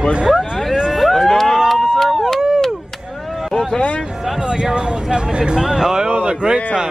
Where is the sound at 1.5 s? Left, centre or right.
Centre.